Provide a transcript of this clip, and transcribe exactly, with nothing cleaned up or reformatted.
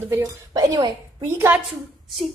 The video. But anyway, we got to see.